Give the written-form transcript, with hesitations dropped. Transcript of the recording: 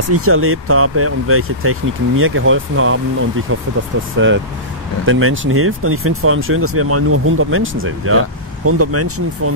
Ich erlebt habe und welche Techniken mir geholfen haben. Und ich hoffe, dass das den Menschen hilft. Und ich finde vor allem schön, dass wir mal nur 100 Menschen sind. Ja? 100 Menschen von